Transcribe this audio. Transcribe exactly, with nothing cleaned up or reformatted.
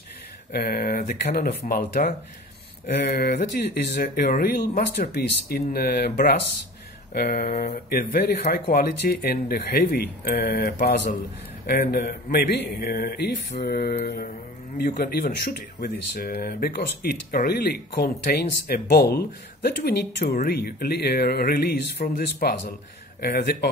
Uh, the Cannon of Malta. Uh, that is, is a, a real masterpiece in uh, brass, uh, a very high quality and heavy uh, puzzle. And uh, maybe uh, if uh, you can even shoot it with this, uh, because it really contains a ball that we need to re uh, release from this puzzle. Uh, the